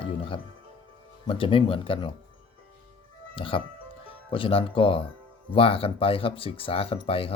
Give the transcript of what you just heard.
อยู่นะครับ มันจะไม่เหมือนกันหรอก นะครับ เพราะฉะนั้นก็ว่ากันไปครับศึกษากันไปครับ